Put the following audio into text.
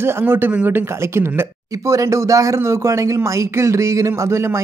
അങ്ങോട്ടും ഇങ്ങോട്ടും കളിക്കുന്നുണ്ട്. ഇപ്പോൾ രണ്ട് ഉദാഹരണം നോക്കുകയാണെങ്കിൽ മൈക്കിൾ റീഗനും അതുപോലെ